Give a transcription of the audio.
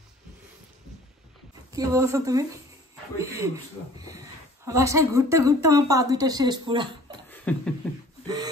কি বলছো তুমি? বাসায় ঘুরতে ঘুরতে আমার পা দুইটা শেষ পুরা।